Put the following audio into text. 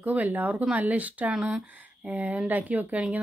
എല്ലാവർക്കും നല്ല ഇഷ്ടമാണ്. ഉണ്ടാക്കി വെക്കുകയാണെങ്കിൽ.